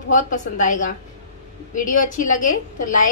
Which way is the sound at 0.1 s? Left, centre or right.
Left.